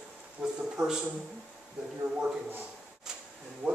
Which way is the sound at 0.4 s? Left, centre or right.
Centre.